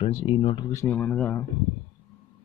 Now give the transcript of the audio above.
Friends, ఈ notification ఏమనగా.